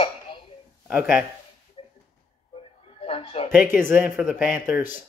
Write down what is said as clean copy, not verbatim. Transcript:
Okay. Pick is in for the Panthers.